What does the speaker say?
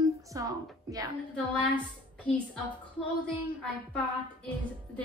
So yeah. The last piece of clothing I bought is